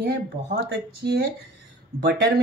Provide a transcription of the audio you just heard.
है, बहुत अच्छी है। बटर में।